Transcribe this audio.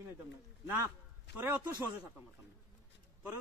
না, তোরে অত সহজে ছাড়তাম পারতাম না। তোরে।